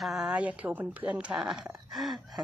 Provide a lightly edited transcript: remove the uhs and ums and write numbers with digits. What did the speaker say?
อยากโชว์เพื่อนๆค่ะ